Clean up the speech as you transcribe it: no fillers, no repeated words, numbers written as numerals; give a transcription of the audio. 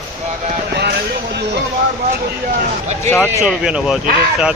700 રૂપિયાનો ભાવ છે. 7.